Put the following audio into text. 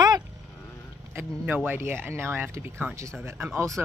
I had no idea, and now I have to be conscious of it. I'm also